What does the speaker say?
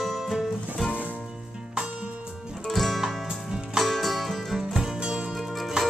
(no speech)